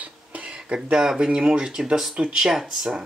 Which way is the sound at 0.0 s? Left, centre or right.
Right.